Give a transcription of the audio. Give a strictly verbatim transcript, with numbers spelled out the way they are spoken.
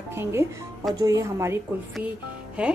रखेंगे और जो ये हमारी कुल्फ़ी है।